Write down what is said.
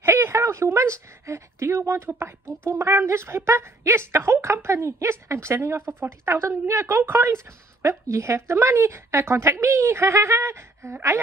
Hey, hello humans. Do you want to buy Boom Boom Iron newspaper? Yes, the whole company. Yes, I'm selling off for 40,000 gold coins. Well, you have the money. Contact me. Ha ha ha. I.